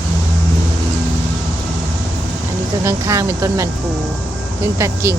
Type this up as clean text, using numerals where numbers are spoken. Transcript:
อันนี้ต้นข้างๆเป็นต้นมันปูเพิ่งตัดกิ่ง